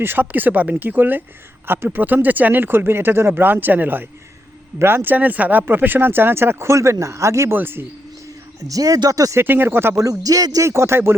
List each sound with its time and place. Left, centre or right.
0.0 s speech: right
7.5 s speech: right
8.6 s speech: right
9.3 s speech: right
10.0 s speech: right
10.7 s speech: right